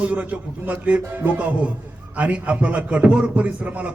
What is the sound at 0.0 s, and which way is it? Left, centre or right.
A man's voice, right.